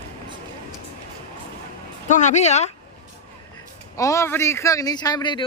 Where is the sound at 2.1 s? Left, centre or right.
Left.